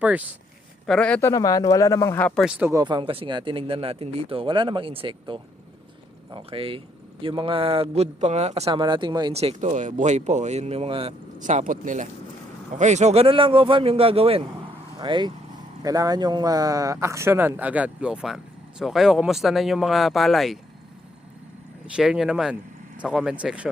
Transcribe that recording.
Hoppers. Pero eto naman, wala namang hoppers to GoFam kasi nga tinignan natin dito, wala namang insekto. Okay. Yung mga good pa nga kasama nating mga insekto, eh, buhay po. Ayun yung mga sapot nila. Okay, so ganun lang GoFam yung gagawin. Okay? Kailangan yung actionan agad GoFam. So kayo, kumusta na yung mga palay? Share nyo naman sa comment section.